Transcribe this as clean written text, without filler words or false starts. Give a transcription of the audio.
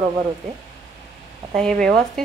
बरोबर होते. आता हे व्यवस्थित.